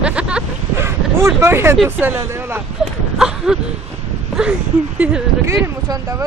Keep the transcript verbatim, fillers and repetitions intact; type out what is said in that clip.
Muud põhjendust sellel ei ole. Külmus on ta.